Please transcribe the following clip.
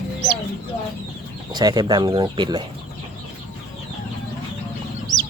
ใช้เทปดำตัวนึงปิดเลย